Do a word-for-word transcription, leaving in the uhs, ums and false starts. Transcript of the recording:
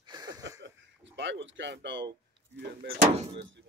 Spike was the kind of dog you didn't mess with unless he